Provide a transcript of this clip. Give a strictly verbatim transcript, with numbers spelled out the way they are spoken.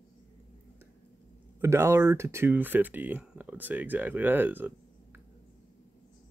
A dollar to two fifty, I would say exactly. That is a